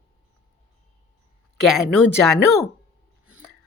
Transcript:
কেন জানো?